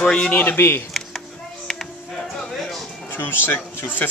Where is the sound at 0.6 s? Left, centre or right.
Left.